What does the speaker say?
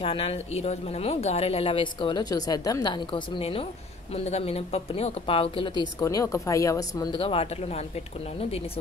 Channel. ఈరోజు మనము గారెలు ఎలా వేసుకోవాలో చూసేద్దాం. దానికోసం నేను ముందుగా మినపప్పుని ఒక పావు కిలో తీసుకొని ఒక 5 అవర్స్ ముందుగా వాటర్లో నానబెట్టుకున్నాను. దీన్ని